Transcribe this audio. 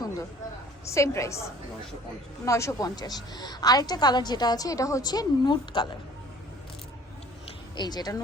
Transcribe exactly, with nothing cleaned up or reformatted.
সুন্দর, same price নয়শো পঞ্চাশ। আরেকটা কালার যেটা আছে, এটা হচ্ছে নুড কালার। এই যেটা।